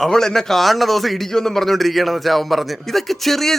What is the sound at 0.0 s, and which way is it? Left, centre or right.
A man's voice, centre.